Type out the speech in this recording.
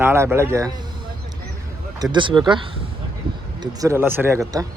ನಾಳೆ ಬೆಳಗ್ಗೆ ತಿದ್ದಿಸ್ಬೇಕು, ತಿದ್ದಿಸ್ರೆ ಎಲ್ಲ ಸರಿ ಆಗುತ್ತೆ.